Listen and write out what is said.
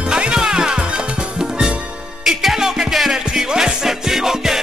Ahí nomás. ¿Y qué es lo que quiere el chivo? Ese chivo quiere.